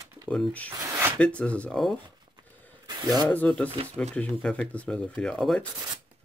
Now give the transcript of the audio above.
Und spitz ist es auch. Ja, also das ist wirklich ein perfektes Messer für die Arbeit.